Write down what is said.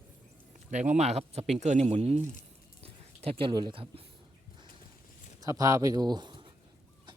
แรงมากๆครับสปริงเกอร์นี่หมุน แทบจะหลุดเลยครับ ถ้าพาไปดู